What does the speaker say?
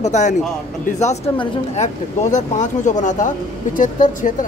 बताया नहीं। Disaster management act 2005 में जो बना था, 75 76।